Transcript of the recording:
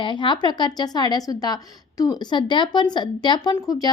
ह्या प्रकारच्या साड्यासुद्धा सध्या पण खूप जास्त.